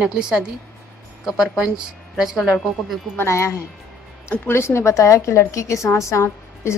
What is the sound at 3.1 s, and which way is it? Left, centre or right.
A woman's voice, left.